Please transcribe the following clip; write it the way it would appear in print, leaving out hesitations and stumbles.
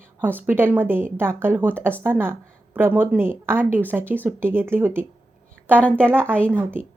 हॉस्पिटलमध्ये दाखल होत असताना प्रमोदने 8 दिवसाची सुट्टी घेतली होती, कारण त्याला आई नव्हती.